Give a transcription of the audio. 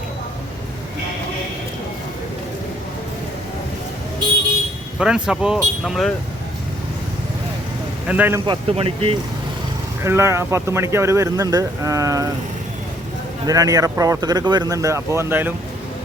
Friends, അപ്പോൾ നമ്മൾ എന്തായാലും 10 മണിക്ക് അവർ വരുന്നുണ്ട്. ഇതിനണിയറ പ്രവർത്തകരൊക്കെ വരുന്നുണ്ട്. അപ്പോൾ എന്തായാലും